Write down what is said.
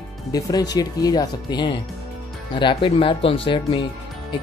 Differentiate किए जा सकते हैं। Rapid mat concept में एक।